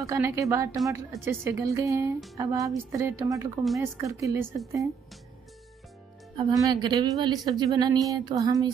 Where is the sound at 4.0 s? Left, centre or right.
Centre.